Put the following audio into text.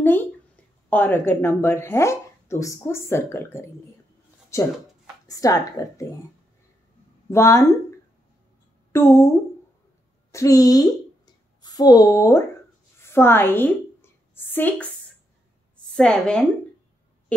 नहीं, और अगर नंबर है तो उसको सर्कल करेंगे। चलो स्टार्ट करते हैं। 1 2 3 4 5 6 7।